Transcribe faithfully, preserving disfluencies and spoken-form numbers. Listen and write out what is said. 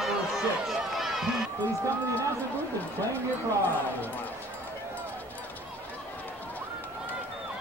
Six. Please come to the announcement booth and claim your prize.